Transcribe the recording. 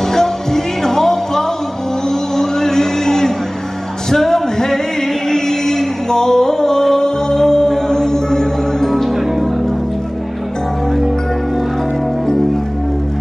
今天可否會想起我？